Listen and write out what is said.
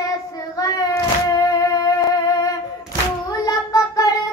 असगर, झूला पकड़।